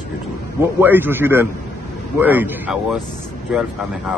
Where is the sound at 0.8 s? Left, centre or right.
Centre.